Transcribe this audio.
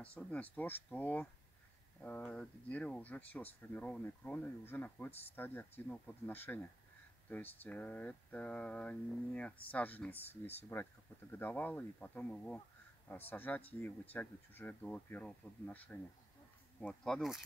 Особенность то, что дерево уже все сформированной кроной и уже находится в стадии активного плодоношения. То есть это не саженец, если брать какой-то годовалый и потом его сажать и вытягивать уже до первого плодоношения. Вот, плоды очень